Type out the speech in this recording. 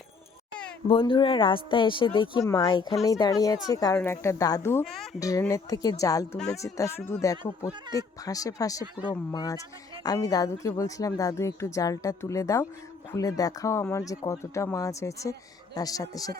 বন্ধুরা, রাস্তায় এসে দেখি মা এখানেই দাঁড়িয়ে আছে, কারণ একটা দাদু ড্রেনের থেকে জাল তুলেছে। তা শুধু দেখো প্রত্যেক ফাঁসে ফাঁসে পুরো মাছ। আমি দাদুকে বলছিলাম, দাদু একটু জালটা তুলে দাও, খুলে দেখাও আমার যে কতটা মাছ হয়েছে। তার সাথে সাথে।